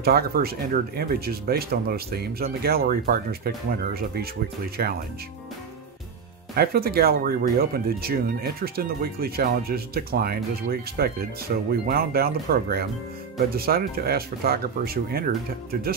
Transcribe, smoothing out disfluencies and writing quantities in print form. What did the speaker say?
Photographers entered images based on those themes, and the gallery partners picked winners of each weekly challenge. After the gallery reopened in June, interest in the weekly challenges declined as we expected, so we wound down the program, but decided to ask photographers who entered to